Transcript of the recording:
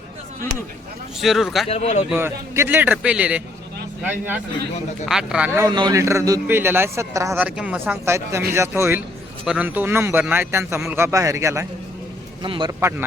शिरूर का? बर. किती लिटर पेलेले? 18, 9-9 लिटर दूध पेलेलं आहे. 70,000 किंमत सांगतायत, कमी जास्त होईल, परंतु नंबर नाही, त्यांचा मुलगा बाहेर गेलाय, नंबर पाडणार.